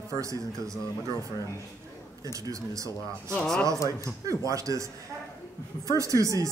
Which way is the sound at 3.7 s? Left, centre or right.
Left.